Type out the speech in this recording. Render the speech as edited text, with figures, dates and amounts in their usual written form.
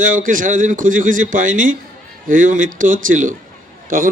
ওকে সারাদিন খুঁজে খুঁজে পায়নি, এই মৃত্যু হচ্ছিল। তখন।